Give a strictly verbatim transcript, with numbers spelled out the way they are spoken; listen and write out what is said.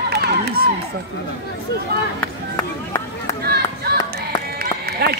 Bellissimo stato. Dai.